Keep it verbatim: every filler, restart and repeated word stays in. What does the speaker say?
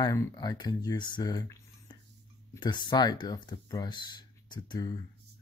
I can use uh, the side of the brush to do.